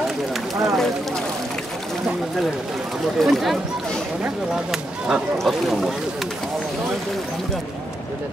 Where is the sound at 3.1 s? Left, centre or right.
Centre.